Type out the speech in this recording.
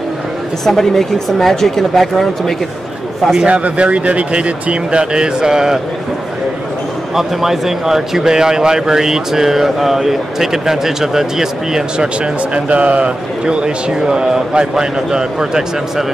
Is somebody making some magic in the background to make it faster? We have a very dedicated team that is optimizing our KubeAI library to take advantage of the DSP instructions and the dual issue pipeline of the Cortex-M7.